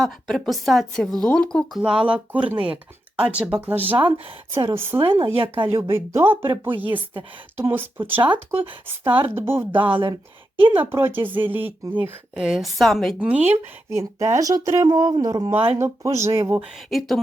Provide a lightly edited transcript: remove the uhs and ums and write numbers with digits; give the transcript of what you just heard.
При посадці в лунку клала курник. Адже баклажан – це рослина, яка любить добре поїсти, тому спочатку старт був вдалим. І на протязі літніх саме днів він теж отримував нормальну поживу. І тому